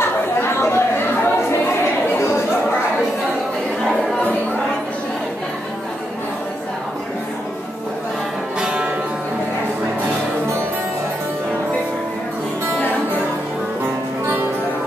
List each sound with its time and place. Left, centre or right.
0.0 s chatter: left
8.5 s music: centre